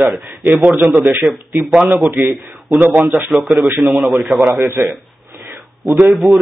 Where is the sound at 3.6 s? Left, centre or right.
Right.